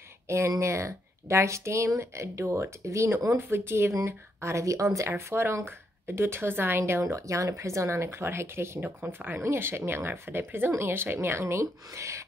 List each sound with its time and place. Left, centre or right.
0.5 s speech: right
3.3 s speech: right
6.9 s speech: right
8.8 s speech: right
9.4 s speech: right